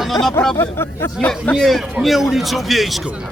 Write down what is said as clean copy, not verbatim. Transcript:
No naprawdę, nie ulicą Wiejską.